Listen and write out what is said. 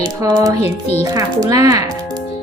พอเห็นสีค่ะครูล่า